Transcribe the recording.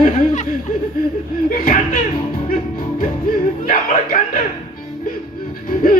കണ്ട്, നമ്മളെ കണ്ട്.